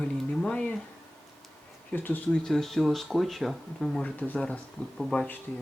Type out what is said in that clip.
Немає. Що стосується ось цього скотча, от ви можете зараз тут побачити.